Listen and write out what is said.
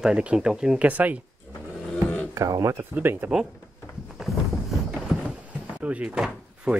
Tá ele aqui então, que ele não quer sair. Calma, tá tudo bem, tá bom? Pelo jeito, ó. Foi.